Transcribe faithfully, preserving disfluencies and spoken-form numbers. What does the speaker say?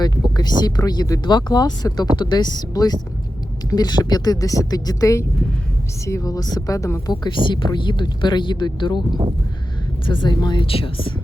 Поки всі проїдуть. Два класи, тобто десь близько більше п'ятдесяти дітей, всі велосипедами, поки всі проїдуть, переїдуть дорогу, це займає час.